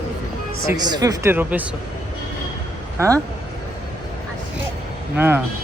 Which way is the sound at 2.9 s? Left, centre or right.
Centre.